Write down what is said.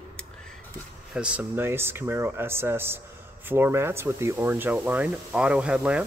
Has some nice Camaro SS floor mats with the orange outline, auto headlamps.